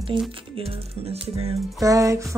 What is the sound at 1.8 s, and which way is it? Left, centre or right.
Music, centre.